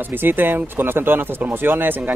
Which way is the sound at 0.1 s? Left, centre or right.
Right.